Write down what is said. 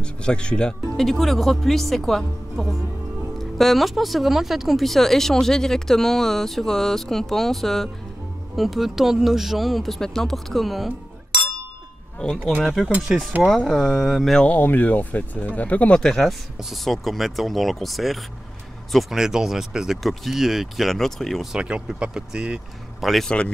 C'est pour ça que je suis là. Et du coup, le gros plus, c'est quoi pour vous? Moi, je pense que c'est vraiment le fait qu'on puisse échanger directement sur ce qu'on pense. On peut tendre nos jambes, on peut se mettre n'importe comment. On est un peu comme chez soi, mais en mieux en fait. C'est un peu comme en terrasse. On se sent comme étant dans le concert, sauf qu'on est dans une espèce de coquille qui est la nôtre et sur laquelle on peut papoter, parler sur la